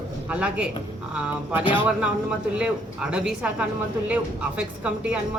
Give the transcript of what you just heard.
అలాగే పర్యావరణ అనుమతులు లేవు, అడవి శాఖ అనుమతులు లేవు, అఫెక్స్ కమిటీ అనుమతులు.